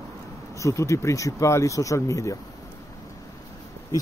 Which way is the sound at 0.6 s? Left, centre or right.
Left.